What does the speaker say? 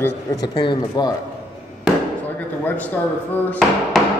It's a pain in the butt. So I get the wedge starter first.